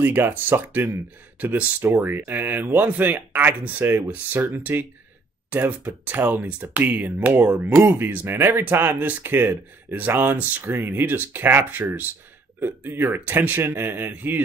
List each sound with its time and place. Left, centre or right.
0.0 s speech: right